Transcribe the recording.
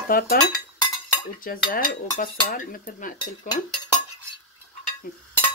بطاطا وجزر وبصل مثل ما قلت لكم.